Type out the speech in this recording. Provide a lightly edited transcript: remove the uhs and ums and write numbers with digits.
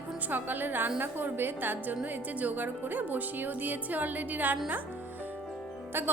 এখন সকালে রান্না করবে, তার জন্য এই যে জোগাড় করে বসিয়েও দিয়েছে অলরেডি রান্না। তা।